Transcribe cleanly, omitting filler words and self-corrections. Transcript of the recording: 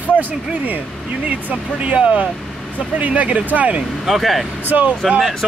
First ingredient, you need some pretty negative timing. Okay. So